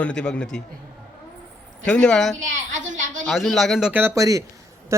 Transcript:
ती बघ ना ती. ठेवून दे बाळा. अजून लागल. अजून लागण डोक्याला परी. तर.